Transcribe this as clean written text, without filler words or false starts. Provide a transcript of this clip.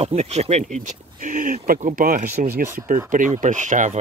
Né, Giovaneide? Pra comprar uma raçãozinha super prêmio pra chava.